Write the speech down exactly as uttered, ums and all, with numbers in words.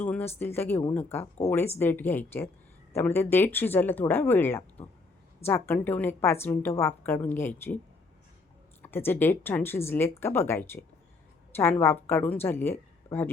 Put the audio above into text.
असतील तर घेऊ नका, कोवळेच देठ घ्यायचे आहेत, त्यामुळे ते देठ शिजायला थोडा वेळ लागतो. झाकण ठेवून एक पाच मिनटं वाफ काढून घ्यायची. त्याचे देठ छान शिजलेत का बघायचे. छान वाफ काढून झाली आहे भाजी.